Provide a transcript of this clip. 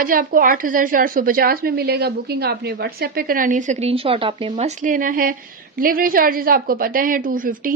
आज आपको 8,450 में मिलेगा। बुकिंग आपने व्हाट्सएप पे करानी है, स्क्रीनशॉट आपने मस्ट लेना है। डिलीवरी चार्जेस आपको पता है 250।